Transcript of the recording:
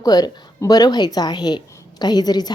लवकर बरं व्हायचं आहे. काही जरी.